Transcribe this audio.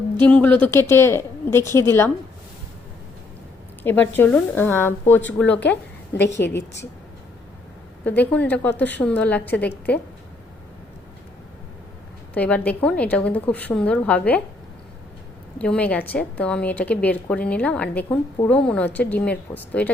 ডিমগুলো তো কেটে দেখিয়ে দিলাম, এবার চলুন পোচগুলোকে দেখিয়ে দিচ্ছি। তো দেখুন এটা কত সুন্দর লাগছে দেখতে। তো এবার দেখুন এটাও কিন্তু খুব সুন্দরভাবে জমে গেছে। তো আমি এটাকে বের করে নিলাম, আর দেখুন পুরো মনে হচ্ছে ডিমের পোচ। তো এটা